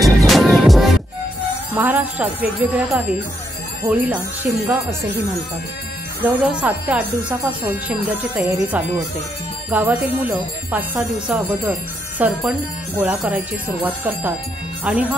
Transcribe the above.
महाराष्ट्रात वेगवेगळ्या गावी होळीला शिमगा असेही म्हणतात. जवळजवळ 7 ते 8 दिवसापासून शिमग्याची तयारी चालू होते. गावातील मुलं 5-6 दिवसा अगोदर सरपण गोळा करायची सुरुवात करतात आणि हा.